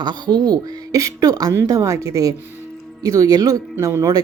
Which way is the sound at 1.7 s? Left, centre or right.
Right.